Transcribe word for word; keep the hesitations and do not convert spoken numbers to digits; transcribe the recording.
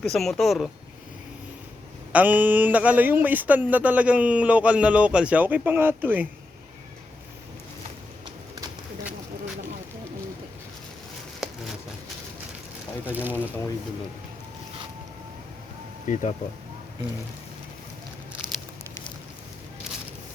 Ko sa motor. Ang nakala yung may stand na talagang local na local siya, okay pa nga to eh. Kailangan puro lang ako. Unti. Nasa. Pakita niyo muna itong wave balloon. Kita po. Mm.